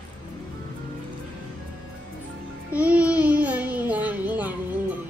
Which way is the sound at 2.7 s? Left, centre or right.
Centre.